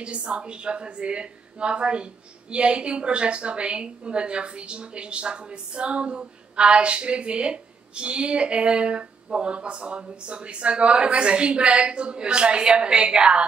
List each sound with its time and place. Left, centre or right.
0.0 s a woman's voice: right